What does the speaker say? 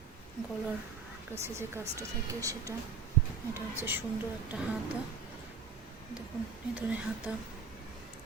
গলার কাছে যে কাজটা থাকে সেটা। এটা হচ্ছে সুন্দর একটা হাতা, দেখুন এই ধরনের হাতা।